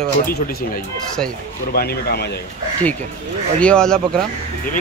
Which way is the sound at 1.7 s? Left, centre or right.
Left.